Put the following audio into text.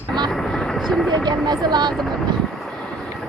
Ama şimdiye gelmesi lazım.